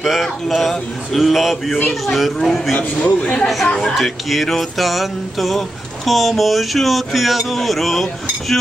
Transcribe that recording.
Perla, labios de rubí, yo te quiero tanto como yo te adoro.